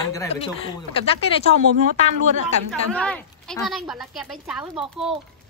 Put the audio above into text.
Cái này với trâu khô rồi. Cảm giác cái này cho mồm nó tan luôn á, cảm Anh Phan Anh bảo là kẹp bánh tráng với bò khô.